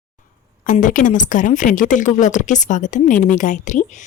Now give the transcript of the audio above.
అందరికీ నమస్కారం. ఫ్రెండ్లీ తెలుగు బ్లాగర్కి స్వాగతం. నేను మీ గాయత్రి.